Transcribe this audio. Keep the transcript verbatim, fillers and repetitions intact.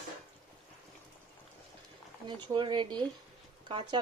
মানে ঝোল রেডি। কাঁচা।